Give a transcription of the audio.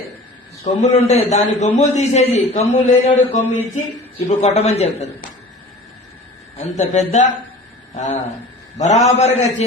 కొమ్ములు ఉంటాయి, దాని కొమ్ములు తీసేసి కొమ్ములు లేనివాడు కొమ్ము ఇచ్చి ఇప్పుడు కొట్టమని చెప్తారు. అంత పెద్ద బరాబరుగా.